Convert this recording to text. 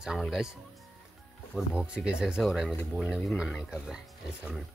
चावल गाइस। और भोग से कैसे कैसे हो रहा है, मुझे बोलने भी मन नहीं कर रहा है ऐसा।